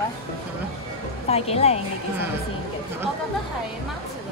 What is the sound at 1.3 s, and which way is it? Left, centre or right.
Speech, centre.